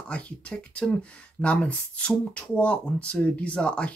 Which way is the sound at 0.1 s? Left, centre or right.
Centre.